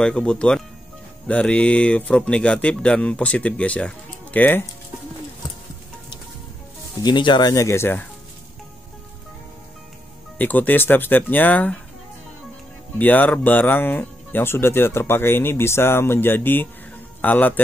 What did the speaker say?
Kebutuhan dari probe negatif dan positif guys ya. Oke. Begini caranya guys ya. Ikuti step-stepnya biar barang yang sudah tidak terpakai ini bisa menjadi alat.